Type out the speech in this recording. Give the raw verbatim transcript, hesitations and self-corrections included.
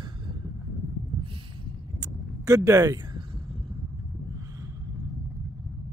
Good day.